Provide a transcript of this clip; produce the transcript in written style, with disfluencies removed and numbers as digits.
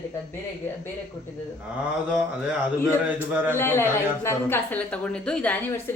ಅದು ಬೇರೆ ಬೇರೆ ಕೊಟ್ಟಿದ್ದು. ಯಾವ್ದೋ ಅದೇ, ಅದು ಬೇರೆ ಇದು ಬೇರೆ. ಇಲ್ಲ ಇಲ್ಲ ಇಲ್ಲ, ಇದು ನನ್ನ ಕಾಸಲ್ಲೇ ತಗೊಂಡಿದ್ದು. ಇದು ಆನಿವರ್ಸರಿ.